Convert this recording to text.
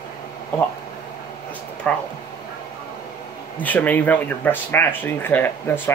Well, that's the problem. You should main event with your best match, then you could then.